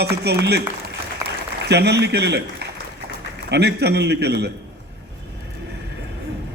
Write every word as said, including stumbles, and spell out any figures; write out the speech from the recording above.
उल्लेख चॅनलनी केलेला आहे, अनेक चॅनलनी केलेला आहे.